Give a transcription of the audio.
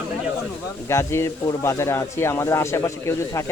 গাজীপুর বাজারে আছি। আমাদের আশেপাশে কেউ যদি থাকে।